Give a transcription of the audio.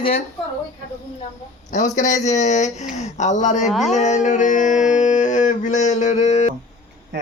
মুস্কান, এই যে আল্লাহ রে, বিলে এলো রে, বিলে এলো রে।